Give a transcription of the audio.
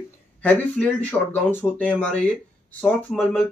Heavy flared short gowns होते हैं हमारे ये, सॉफ्ट मलमल।